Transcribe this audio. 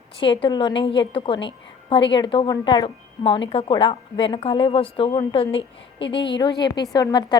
చేతుల్లోనే ఎత్తుకొని పరిగెడుతూ ఉంటాడు. మౌనిక కూడా వెనకాలే వస్తూ ఉంటుంది. ఇది ఈరోజు ఎపిసోడ్. మరి.